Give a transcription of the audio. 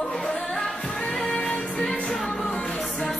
Well, I pray trouble.